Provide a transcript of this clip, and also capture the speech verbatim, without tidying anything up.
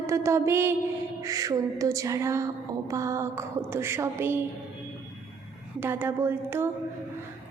তবে শুনতো যারা অবাক হতো সবে। দাদা বলতো।